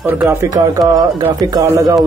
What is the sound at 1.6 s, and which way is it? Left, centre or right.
Speech, right.